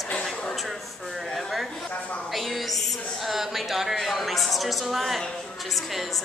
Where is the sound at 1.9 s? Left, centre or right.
Left.